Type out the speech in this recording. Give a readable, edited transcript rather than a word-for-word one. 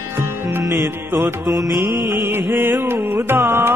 নিত্য তুমি হে উদার।